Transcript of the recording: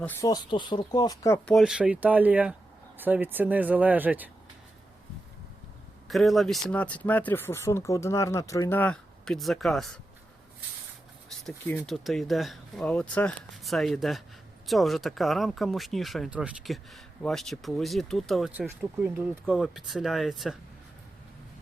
Насос 140, Польща, Італія. Все від ціни залежить. Крила 18 метрів, форсунка одинарна, тройна під заказ. Ось такий він тут йде. А оце це йде. Цього вже така рамка мощніша, він трошечки важче по вазі. Тут оцею штукою він додатково підсиляється.